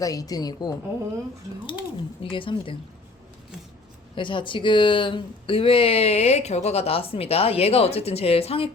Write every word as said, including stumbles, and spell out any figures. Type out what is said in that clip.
이 등이고 어, 그래요? 음, 이게 삼 등. 네, 자, 지금 의외의 결과가 나왔습니다. 얘가 어쨌든 제일 상위.